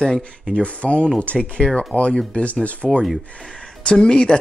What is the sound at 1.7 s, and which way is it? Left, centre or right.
Speech, left.